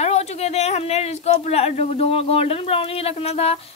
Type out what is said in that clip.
हो चुके थे। हमने इसको गोल्डन ब्राउन ही रखना था।